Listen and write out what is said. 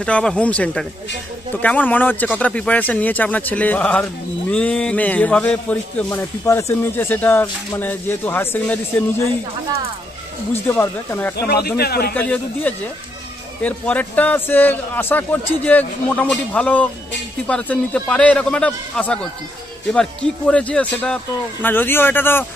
সেটা আবার হোম সেন্টারে। তো কেমন মনে হচ্ছে, কতটা প্রিপারেশন নিয়েছে আপনার ছেলে? আর মেয়ে যেভাবে পরীক্ষা মানে প্রিপারেশন নিয়েছে, সেটা মানে যেহেতু হায়ার সেকেন্ডারি সে নিজেই বুঝতে পারবে, কেন একটা মাধ্যমিক পরীক্ষা যেহেতু দিয়েছে, এর পরেরটা সে আশা করছি যে মোটামুটি ভালো প্রিপারেশন নিতে পারে, এরকম একটা আশা করছি। এবার কি করেছে সেটা তো না, যদিও এটা তো।